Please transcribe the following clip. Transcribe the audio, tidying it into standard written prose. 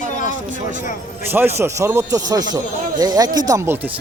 600, সর্বোচ্চ 600। একই দাম বলতেছি।